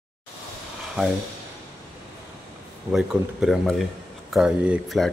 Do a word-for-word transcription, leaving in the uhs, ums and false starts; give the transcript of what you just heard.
हाय, वैकुंठ पिरामल का ये एक फ्लैट।